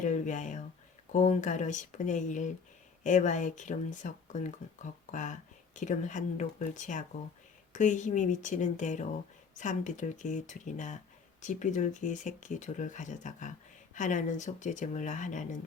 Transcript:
위하여 고운 가루 10분의 1 에바의 기름 섞은 것과 기름 한 록을 취하고 그의 힘이 미치는 대로 산비둘기 둘이나 집비둘기 새끼 둘을 가져다가 하나는 속죄제물로 하나는